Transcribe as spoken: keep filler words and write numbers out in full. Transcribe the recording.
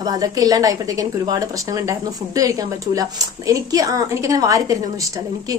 അപ്പൊ അതൊക്കെ ഇല്ലാണ്ടായപ്പോഴത്തേക്ക് എനിക്ക് ഒരുപാട് പ്രശ്നങ്ങളുണ്ടായിരുന്നു. ഫുഡ് കഴിക്കാൻ പറ്റൂല എനിക്ക്. എനിക്കങ്ങനെ വാരി തരുന്നൊന്നും ഇഷ്ടമല്ല. എനിക്ക്.